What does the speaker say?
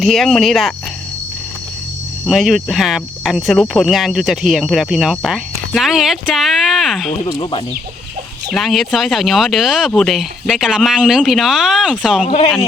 เที่ยงมื้อนี้ละ เมื่ออยู่หาอันสรุปผลงานอยู่จะเที่ยงเพื่อพี่น้องไปล้างเฮ็ดจ้า โอ้ยเบิ่งรูปบัดนี้ ล้างเฮ็ดซอยเสาหยอเด้อผู้ใดได้กะละมังหนึงพี่น้องสองอัน